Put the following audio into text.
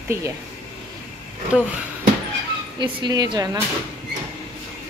है, तो इसलिए जो है ना।